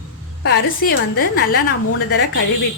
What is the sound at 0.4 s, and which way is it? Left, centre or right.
A woman's voice, left.